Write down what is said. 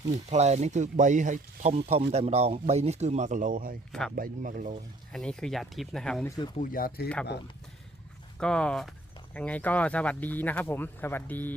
នេះផ្លែនេះគឺ3ហើយធំធំតែម្ដង3នេះគឺ1គីឡូហើយ ครับ 3នេះ1គីឡូហើយ อันนี้คือหยาดทิพย์นะครับ នេះគឺពូជយ៉ាធី ครับผม ก็ยังไงก็สวัสดีนะครับผมสวัสดี